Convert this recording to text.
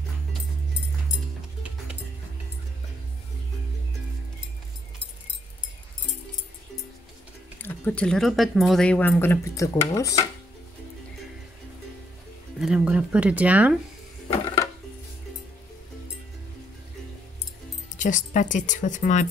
I put a little bit more there where I'm going to put the gauze. Then I'm going to put it down. Just pat it with my